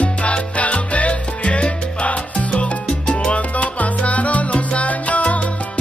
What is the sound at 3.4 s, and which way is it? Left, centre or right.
Salsa music, left.